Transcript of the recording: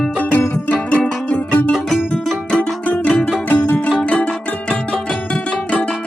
(no speech)